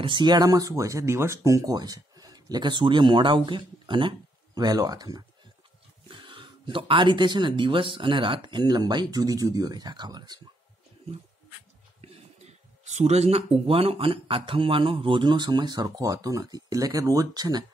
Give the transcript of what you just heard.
શિયાળામાં શું હોય છે? દિવસ ટૂંકો હોય છે, એટલે કે સૂર્ય મોડા ઉગે અને વહેલો આથમે. તો આ રીતે છે ને દિવસ અને રાત એની લંબાઈ જુદી જુદી હોય છે આખા વર્ષમાં. સૂરજના ઉગવાનો અને આથમવાનો રોજનો સમય સરખો હોતો નથી, એટલે કે રોજ છે ને.